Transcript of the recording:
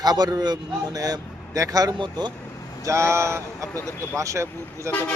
খাবার মানে দেখার মতো, যা আপনাদেরকে বাসায় বোঝাতে।